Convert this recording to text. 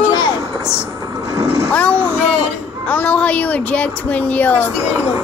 Eject. I don't know how you eject when you're.